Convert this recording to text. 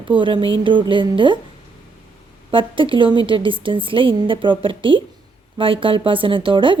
போகிற மெயின் ரோட்லேருந்து 10 கிலோமீட்டர் டிஸ்டன்ஸில் இந்த ப்ராப்பர்ட்டி வாய்க்கால் பாசனத்தோட.